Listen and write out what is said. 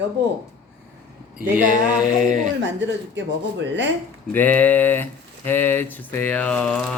여보, 내가 예. 하이볼 만들어줄게. 먹어볼래? 네, 해주세요.